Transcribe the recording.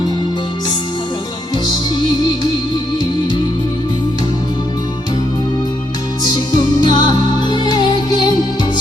사랑한 것이 지금 나에겐.